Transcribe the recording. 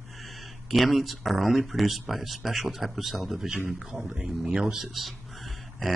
Gametes are only produced by a special type of cell division called a meiosis.